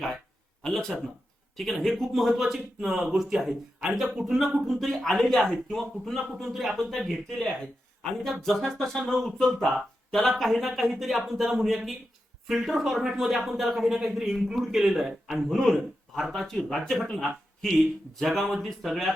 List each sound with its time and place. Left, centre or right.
0.6 s speech: centre
4.7 s speech: centre
18.4 s speech: centre